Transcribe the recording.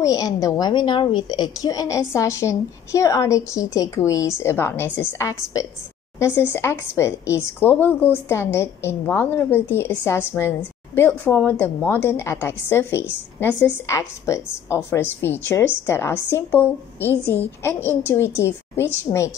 We end the webinar with a Q&A session. Here are the key takeaways about Nessus Experts. Nessus Expert is global gold standard in vulnerability assessments built for the modern attack surface. Nessus Experts offers features that are simple, easy, and intuitive, which make